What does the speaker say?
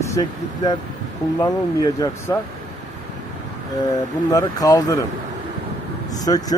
Yükseklikler kullanılmayacaksa bunları kaldırın. Sökün.